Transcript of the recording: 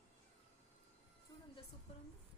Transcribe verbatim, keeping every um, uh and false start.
చూడు ఎంత సూపర్ ఉంది.